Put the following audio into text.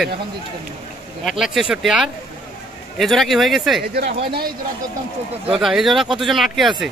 1,66,000। আর এ জোড়া কি হয়ে গেছে? এই জোড়া হয় নাই, এই জোড়া দরদাম চলতেছে। দাদা, এই জোড়া কতজন আটকে আছে?